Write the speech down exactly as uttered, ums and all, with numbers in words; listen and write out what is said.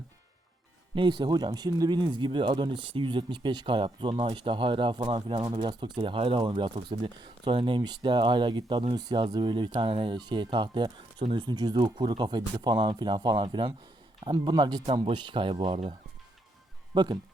Neyse hocam, şimdi bildiğiniz gibi Adonis işte yüz yetmiş beş K yaptı. Sonra işte Hayra falan filan onu biraz toksedi. Hayra onu biraz toksedi. Sonra neymiş işte Hayra gitti Adonis yazdı böyle bir tane şey tahtaya. Sonra üstünü cüzde kuru kafa dedi falan filan falan filan. Yani bunlar cidden boş hikaye bu arada. Bakın.